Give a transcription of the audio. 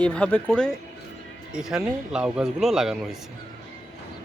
এভাবে করে এখানে লাউ গাছগুলো লাগানো হয়েছে।